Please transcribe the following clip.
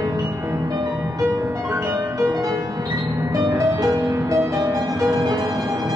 (no speech)